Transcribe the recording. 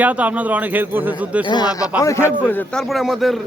তো আপনাদের অনেক হেল্প করছে যুদ্ধের সময় বা অনেক হেল্প করেছে। তারপরে আমাদের।